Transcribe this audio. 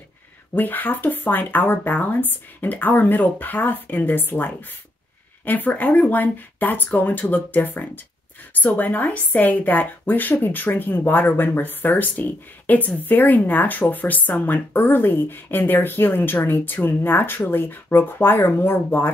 We have to find our balance and our middle path in this life. And for everyone, that's going to look different. So when I say that we should be drinking water when we're thirsty, it's very natural for someone early in their healing journey to naturally require more water.